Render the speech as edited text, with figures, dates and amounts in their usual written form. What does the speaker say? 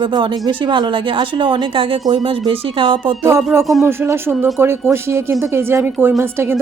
অনেক বেশি ভালো লাগে। আসলে অনেক আগে কই মাছ বেশি খাওয়া পড়তো, সব রকম মশলা সুন্দর করে কষিয়ে কিন্তু এই যে আমি কই মাছটা কিন্তু।